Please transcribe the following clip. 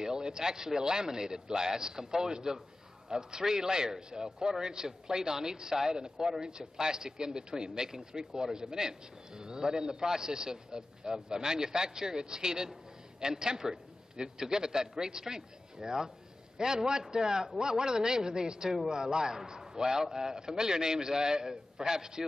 It's actually a laminated glass composed of three layers, a quarter inch of plate on each side and a quarter inch of plastic in between, making 3/4 of an inch. But in the process of manufacture, it's heated and tempered to give it that great strength. Yeah. Ed, what are the names of these two lions? Well, familiar names perhaps to you.